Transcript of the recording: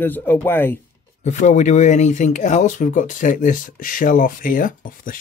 Away. Before we do anything else, we've got to take this shell off here, off the